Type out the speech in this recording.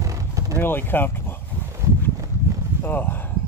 Really comfortable. Oh.